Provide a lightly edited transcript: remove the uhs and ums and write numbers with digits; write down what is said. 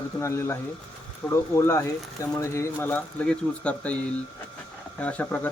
आणलेलं आहे. थोडं ओलं आहे, त्यामुळे हे मला लगेच यूज करता येईल. अशा प्रकारचे.